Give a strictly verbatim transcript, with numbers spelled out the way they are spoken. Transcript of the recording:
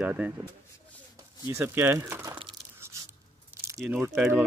जाते हैं। ये सब क्या है? ये नोट पैड।